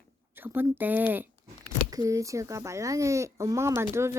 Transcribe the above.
저번 때 제가 말랑이 엄마가 만들어준.